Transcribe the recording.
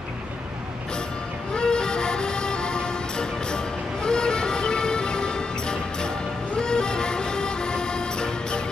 (no speech)